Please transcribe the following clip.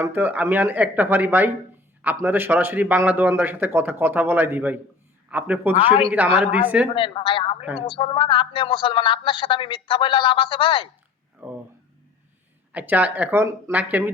আমি আর একটা পারি ভাই, আপনারা সরাসরি বাংলা দোকানদারের সাথে কথা কথা বলাই দিই ভাই। আপনি 2500 রিঙ্গিত আমারে দিছেন। ভাই, আমি মুসলমান, আপনি মুসলমান, আপনার সাথে আমি মিথ্যা বইলা লাভ আছে ভাই? ও আচ্ছা, এখন নাকি আমি।